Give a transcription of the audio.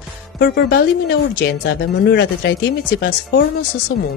Për përballimin e urgjencave, mënyrat e trajtimit sipas formës së sëmundjes.